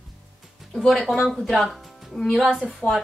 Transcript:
Vă recomand cu drag. Miroase foarte,